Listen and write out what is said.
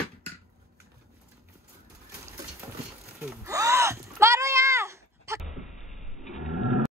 마루야!